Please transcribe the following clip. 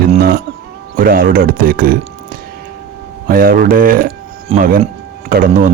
ഇരുന്ന ഒരാളുടെ അടുത്തേക്ക് അയാളുടെ മകൻ കടന്നു.